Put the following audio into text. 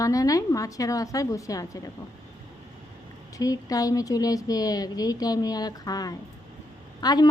আনে নাই, মাছের আশায় বসে আছে। দেখো ঠিক টাইমে চলে আসবে, যেই টাইমে এরা খায়। আজ।